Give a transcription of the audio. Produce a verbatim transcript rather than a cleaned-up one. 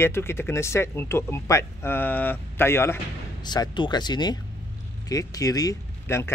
Itu kita kena set untuk empat uh, tayar lah. Satu kat sini, okey, kiri dan kanan.